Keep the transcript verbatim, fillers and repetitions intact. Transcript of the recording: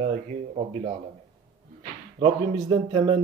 Rabbil alemin. Rabbimizden temenni.